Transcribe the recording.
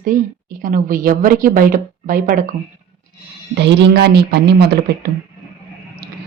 ఇక నువ్వు ఎవ్వరికీ భయపడకు. ధైర్యంగా నీ పని మొదలుపెట్టు.